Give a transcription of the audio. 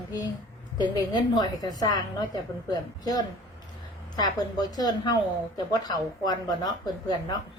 ที่ถึงได้เงินหน่อยก็สร้างเนาะจ้ะเพื่อนๆเชิญ ถ้าเพิ่นบ่เชิญเฮาจะบ่เฒ่าก่อนบ่เนาะเพื่อนๆเนาะ